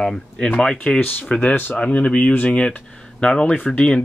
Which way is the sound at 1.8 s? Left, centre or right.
Left.